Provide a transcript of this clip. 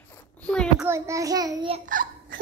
मैंने खोता कह दिया।